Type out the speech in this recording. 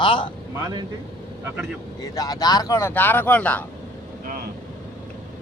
మాలేంటి అక్కడ చెప్పు. దారకొండ, దారకొండ. ఆ.